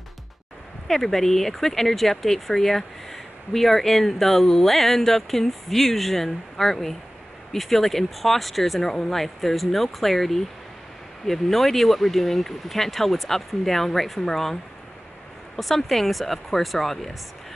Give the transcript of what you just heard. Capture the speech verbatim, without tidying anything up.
Hey everybody, a quick energy update for you. We are in the land of confusion, aren't we? We feel like imposters in our own life. There's no clarity. We have no idea what we're doing. We can't tell what's up from down, right from wrong. Well, some things, of course, are obvious.